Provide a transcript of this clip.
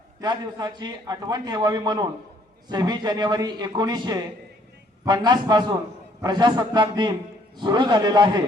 त्या दिवसाची आठवण ठेवावी म्हणून 26 जानेवारी 1950 पासून प्रजासत्ताक दिन सुरू झालेला आहे.